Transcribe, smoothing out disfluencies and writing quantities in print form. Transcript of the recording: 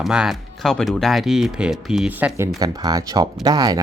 ามารถเข้าไปดูได้ที่เพจ PZN กันพาช็อปได้นะ